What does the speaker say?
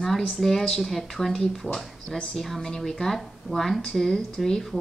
Now this layer should have 24. So let's see how many we got. 1, 2, 3, 4,